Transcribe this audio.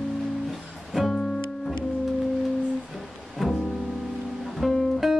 (no speech)